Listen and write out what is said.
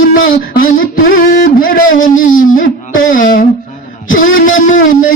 आणि तू घडवली मुक्त. चूल मूल.